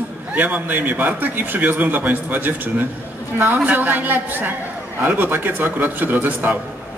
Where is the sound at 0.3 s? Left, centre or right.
Right.